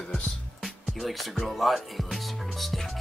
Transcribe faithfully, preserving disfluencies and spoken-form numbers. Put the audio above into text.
This. He likes to grill a lot, and he likes to grill steak.